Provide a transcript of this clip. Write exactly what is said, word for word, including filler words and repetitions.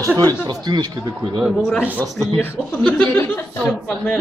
Шторить простыночкой такой, да? Новоуральск приехал. Метеорит солнца.